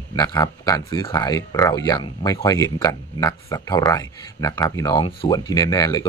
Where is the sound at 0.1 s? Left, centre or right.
Centre.